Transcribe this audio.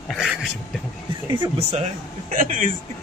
Aku kena Besar kan?